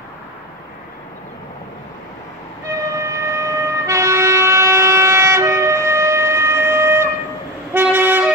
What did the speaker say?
(no speech)